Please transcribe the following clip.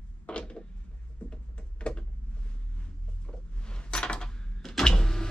(no speech)